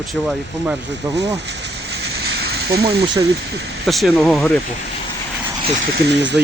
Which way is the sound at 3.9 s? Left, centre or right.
Centre.